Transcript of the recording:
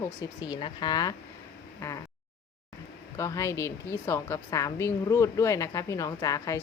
64 นะคะ ก็ให้เด่นที่ 2 กับ 3 วิ่งรูดด้วยนะคะ พี่น้องจ๋าใคร